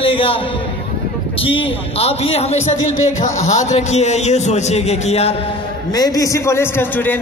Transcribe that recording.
मिलेगा कि आप ये हमेशा दिल पे एक हाथ रखिए, ये सोचिए कि यार मैं भी इसी कॉलेज का स्टूडेंट।